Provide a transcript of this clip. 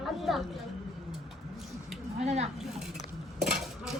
Ano na?